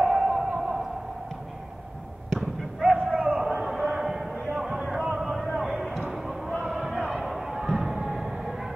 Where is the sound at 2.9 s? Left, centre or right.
Right.